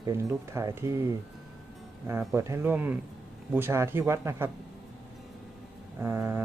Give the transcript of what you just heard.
เป็นรูปถ่ายที่ เปิดให้ร่วมบูชาที่วัดนะครับ